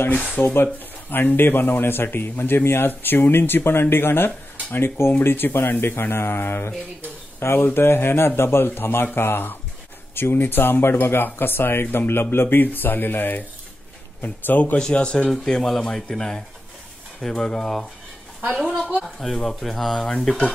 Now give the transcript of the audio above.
आणि सोबत अंडे बनवण्यासाठी, म्हणजे मी आज चिवणींची पण अंडी खाणार आणि कोंबडीची पण अंडी खाणार. काय बोलतोय है ना, डबल धमाका. चिवणीचा आंबट बघा कसा एकदम लबलबीत झालेला आहे, पण चव कशी असेल ते मला माहिती नाही. हे बघा. हलवू नको. अरे बापरे, हा अंडी.